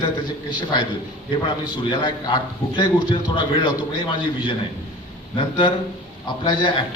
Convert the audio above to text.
त्याचे कसे फायदे, हे पण आम्ही सुरू याला एक 8 कुठल्याही गोष्टीला थोडा वेळ लागतो, पण हे माझी विजन आहे. नंतर आपल्या ज्या.